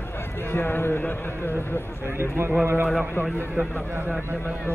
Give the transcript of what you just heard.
Qui a l'avantage librement. Alors Hilton Martina vient maintenant.